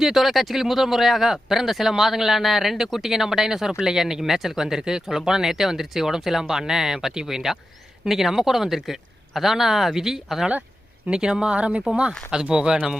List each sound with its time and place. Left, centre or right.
0.0 s speech: centre
11.1 s speech: centre